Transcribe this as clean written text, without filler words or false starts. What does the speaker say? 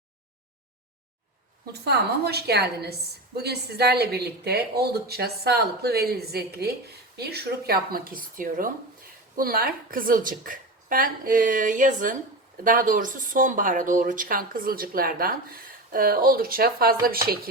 Mutfağıma hoş geldiniz. Bugün sizlerle birlikte oldukça sağlıklı ve lezzetli bir şurup yapmak istiyorum. Bunlar kızılcık. Ben yazın, daha doğrusu sonbahara doğru çıkan kızılcıklardan oldukça fazla bir şekilde